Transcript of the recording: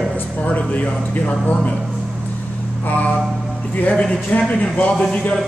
As part of the, to get our permit. If you have any camping involved, then you got to